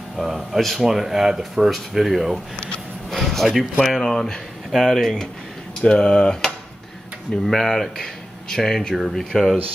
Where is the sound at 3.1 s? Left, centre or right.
Centre.